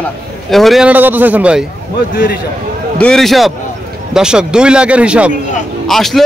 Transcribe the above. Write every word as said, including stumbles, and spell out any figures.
এ হরিয়ানাটা কত চাইছেন ভাই? দুইয়ের হিসাব। দুইয়ের হিসাব। দর্শক দুই লাখের হিসাব আসলে।